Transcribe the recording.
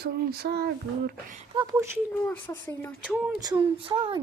Цун Сагур, Капучино асасино, чун чун.